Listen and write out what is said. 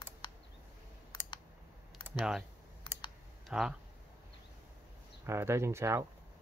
Rồi. Đó. Rồi tới chân 6.